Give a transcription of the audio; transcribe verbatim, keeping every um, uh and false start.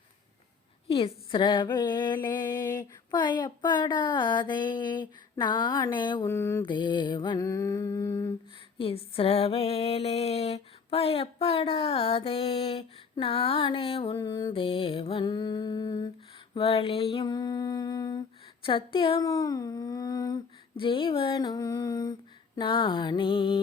இஸ்ரவேலே பயப்படாதே, நானே உன் தேவன். இஸ்ரவேலே பயப்படாதே, நானே உன் தேவன். வழியும் சத்தியமும் ஜீவனும் நானே.